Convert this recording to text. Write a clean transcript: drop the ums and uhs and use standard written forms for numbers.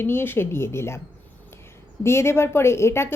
নিয়ে এসে দিয়ে দিলাম। দিয়ে দেওয়ার পরে এটাকে।